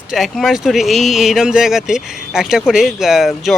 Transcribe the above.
এক মাস ধরে এইরকম জায়গাতে একটা করে জল।